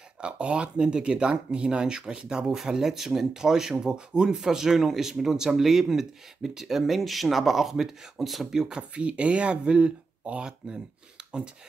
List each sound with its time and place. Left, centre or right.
0.2 s speech: right
2.5 s speech: centre
4.5 s speech: centre
8.5 s speech: centre